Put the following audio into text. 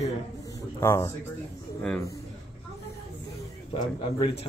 Huh. I'm really.